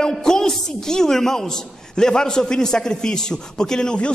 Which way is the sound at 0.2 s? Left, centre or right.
Centre.